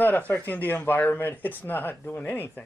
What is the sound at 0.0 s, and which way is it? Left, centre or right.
Speech, centre.